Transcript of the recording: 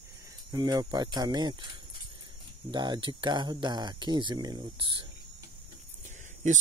No meu apartamento, de carro dá 15 minutos.